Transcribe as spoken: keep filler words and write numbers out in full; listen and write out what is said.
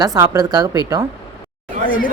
சாப்பிட்றதுக்காக போயிட்டோம்.